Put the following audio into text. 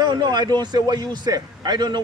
No, I don't say what you say. I don't know.